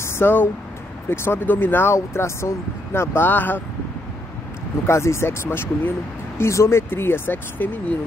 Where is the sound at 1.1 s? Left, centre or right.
Left.